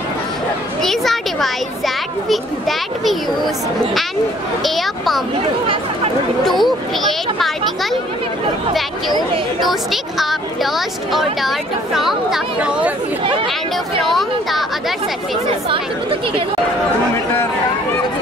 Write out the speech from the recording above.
These are devices that we use an air pump to create particle vacuum to stick up dust or dirt from the floor and from the other surfaces. Thank you.